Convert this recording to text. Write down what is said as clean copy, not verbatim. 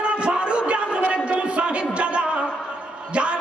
ফারুক আযমের একজন সাহিবজাদা, যার